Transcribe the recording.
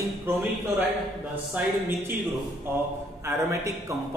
Chromyl chloride, the side methyl group of aromatic compound.